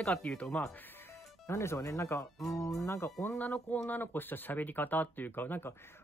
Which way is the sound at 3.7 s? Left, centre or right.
Left.